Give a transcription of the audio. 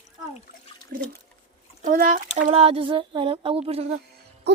അപ്പോൾ നമ്മളെ ആദ്യ സാധനം ആ കുപ്പി എടുത്തെടുത്തോ.